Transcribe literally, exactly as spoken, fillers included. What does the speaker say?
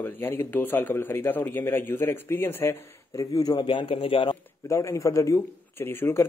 यानी कि दो साल कबल ख़रीदा था और ये मेरा यूज़र एक्सपीरियंस है, रिव्यू जो मैं बयान करने जा रहा हूँ। Without any further due चलिए शुरू करते।